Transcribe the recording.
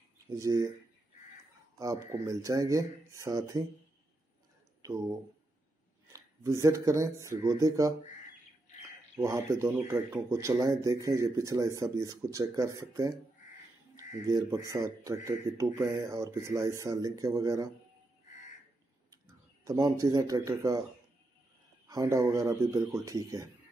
ये आपको मिल जाएंगे साथ ही। तो विज़िट करें सरगोधे का, वहाँ पे दोनों ट्रैक्टरों को चलाएं, देखें। ये पिछला हिस्सा भी इसको चेक कर सकते हैं, गियर बक्सा, ट्रैक्टर की टूपें और पिछला हिस्सा, लिंकें वगैरह तमाम चीज़ें, ट्रैक्टर का हांडा वगैरह भी बिल्कुल ठीक है।